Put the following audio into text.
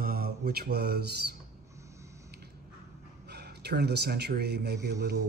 which was turn of the century, maybe a little